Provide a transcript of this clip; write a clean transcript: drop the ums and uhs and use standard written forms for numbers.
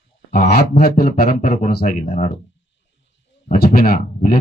ఆ ఆత్మహత్యల పరంపర కొనసాగింది ఆనాడు. మర్చిపోయిన.